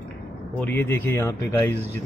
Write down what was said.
और ये देखिए यहाँ पे गाइस।